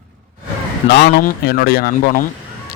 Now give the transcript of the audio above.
நானும் என்னுடைய நண்பனும்.